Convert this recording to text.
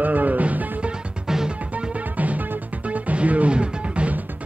You.